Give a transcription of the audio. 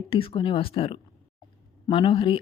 తీసుకొని వస్తారు. మనోహరి.